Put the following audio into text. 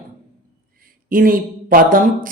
ഇനി പദം.